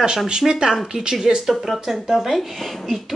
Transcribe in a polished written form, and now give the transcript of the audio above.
Przepraszam, śmietanki 30% i tu.